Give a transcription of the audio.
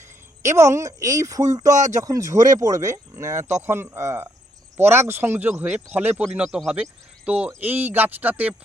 এবং এই ফুলটা যখন ঝরে পড়বে তখন পরাগ সংযোগ হয়ে ফলে পরিণত হবে। তো এই গাছটাতে